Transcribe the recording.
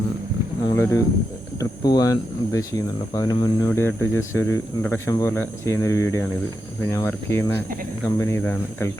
നമ്മളൊരു ട്രിപ്പ് പോകാൻ ഉദ്ദേശിക്കുന്നുണ്ട്. അപ്പോൾ അതിന് മുന്നോടിയായിട്ട് ജസ്റ്റ് ഒരു ഇൻട്രഡക്ഷൻ പോലെ ചെയ്യുന്നൊരു വീഡിയോ ആണിത്. അപ്പോൾ ഞാൻ വർക്ക് ചെയ്യുന്ന കമ്പനി ഇതാണ്, കെൽട്രോൺ.